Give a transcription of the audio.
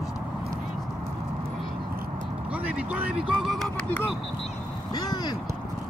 Go, David, go, David, go, go, go, papi, go. Bien.